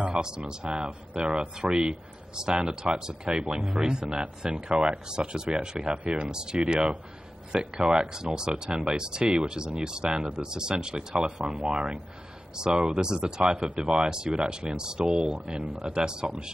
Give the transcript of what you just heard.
Customers have. There are three standard types of cabling for Ethernet: thin coax, such as we actually have here in the studio, thick coax, and also 10BaseT, which is a new standard that's essentially telephone wiring. So this is the type of device you would actually install in a desktop machine.